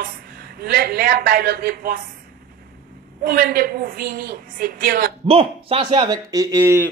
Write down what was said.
Lè ap bay lòt repons. Ou menm depi w vini, se deran. Bon, sa se avèk.